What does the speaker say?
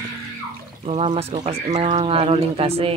Mamamasko kasi, mangangaroling kasi.